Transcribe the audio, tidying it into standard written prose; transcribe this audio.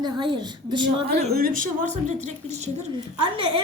Hayır. Dışarıda. Anne öyle bir şey varsa bile direkt biri gelir mi? Anne.